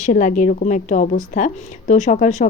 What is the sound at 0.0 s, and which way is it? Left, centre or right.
A woman's voice, left.